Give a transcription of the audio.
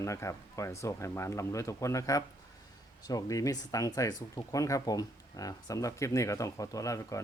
นะครับขอให้โชคให้หมานร่ำรวยทุกคนนะครับ โชคดีมีสตังค์ใส่สุขทุกคนครับผมสำหรับคลิปนี้ก็ต้องขอตัวลาไปก่อน